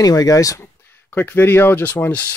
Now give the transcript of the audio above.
Anyway, guys, quick video. Just wanted to